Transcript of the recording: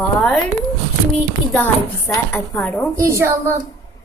Kiminki daha güzel? Ay pardon. İnşallah.